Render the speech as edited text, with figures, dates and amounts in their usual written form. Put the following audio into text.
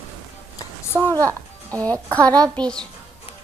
Sonra kara bir.